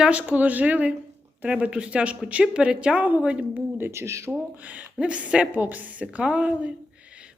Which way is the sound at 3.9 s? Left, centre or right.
Right.